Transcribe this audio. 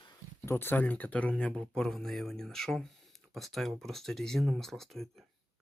Тот сальник, который у меня был порван, я его не нашел. Поставил просто резину маслостойкую.